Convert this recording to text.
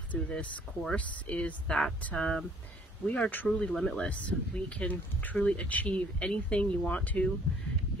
Through this course is that we are truly limitless. We can truly achieve anything you want to.